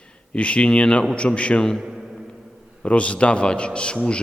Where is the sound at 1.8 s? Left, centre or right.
Centre.